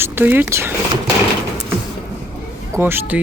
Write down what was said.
Коштують.